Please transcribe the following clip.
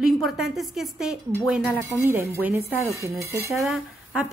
Lo importante es que esté buena la comida, en buen estado, que no esté echada a